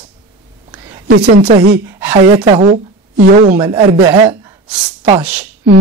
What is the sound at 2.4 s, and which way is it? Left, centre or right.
Speech, right.